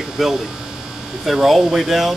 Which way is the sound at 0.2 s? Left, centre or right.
Centre.